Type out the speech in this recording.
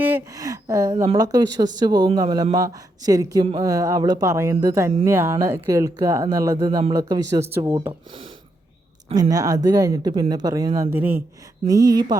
നമ്മളൊക്കെ വിശ്വസിച്ച് പോകും കമലമ്മ ശരിക്കും അവൾ പറയുന്നത് തന്നെയാണ് കേൾക്കുക എന്നുള്ളത് നമ്മളൊക്കെ വിശ്വസിച്ച് പോകും കേട്ടോ. പിന്നെ അത് കഴിഞ്ഞിട്ട് പിന്നെ പറയും, നന്ദിനി നീ ഈ